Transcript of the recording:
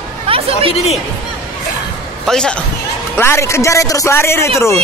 Ini nih. Pagi lari, kejar ya terus, lari aja terus.